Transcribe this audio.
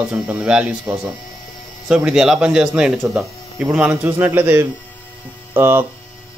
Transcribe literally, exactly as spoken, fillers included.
ఉంటుంది వాల్యూస్ కోసం. సో ఇప్పుడు ఇది ఎలా పనిచేస్తుందో ఏంటో చూద్దాం. ఇప్పుడు మనం చూసినట్లయితే.